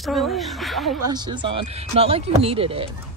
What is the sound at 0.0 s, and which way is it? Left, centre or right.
Speech, centre.